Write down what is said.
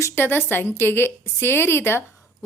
ಅದೃಷ್ಟದ ಸಂಖ್ಯೆಗೆ ಸೇರಿದ.